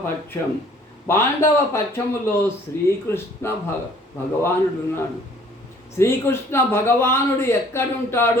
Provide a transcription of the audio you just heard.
పక్షం. పాండవ పక్షములో శ్రీకృష్ణ భగవానుడున్నాడు. శ్రీకృష్ణ భగవానుడు ఎక్కడుంటాడు?